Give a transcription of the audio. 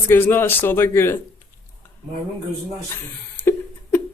Gözünü açtı ona göre. Maymun gözünü açtı.